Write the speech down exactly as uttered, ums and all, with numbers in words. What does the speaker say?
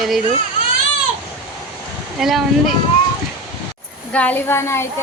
తెలీదు. ఎలా ఉంది గాలివాన అయితే.